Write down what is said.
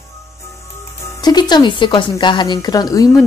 특이점이 있을 것인가 하는 그런 의문이.